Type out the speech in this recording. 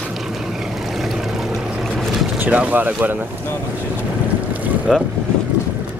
Tirar a vara agora, né? Não, não precisa. Hã?